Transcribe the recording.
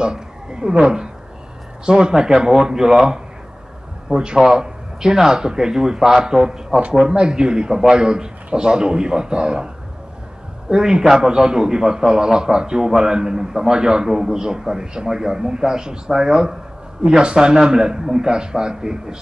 Tudod, szólt nekem Horn Gyula, hogyha csináltok egy új pártot, akkor meggyűlik a bajod az adóhivatallal. Ő inkább az adóhivatallal akart jóba lenni, mint a magyar dolgozókkal és a magyar munkásosztállyal, így aztán nem lett munkáspárti és